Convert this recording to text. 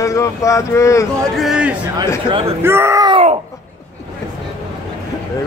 Let's go, Padres! Padres! Trevor. Yeah!